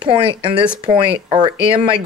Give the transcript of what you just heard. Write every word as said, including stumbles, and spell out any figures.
Point and this point are in my